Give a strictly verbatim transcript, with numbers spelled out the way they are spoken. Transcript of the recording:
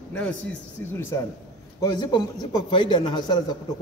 Nayo si si nzuri sana. Kwa hiyo zipo zipo faida na hasara za kuto.